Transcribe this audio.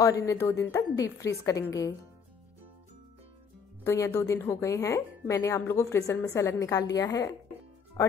और इन्हें 2 दिन तक डीप फ्रीज करेंगे। तो यह 2 दिन हो गए हैं, मैंने आंवलों को फ्रीजर में से अलग निकाल लिया है और।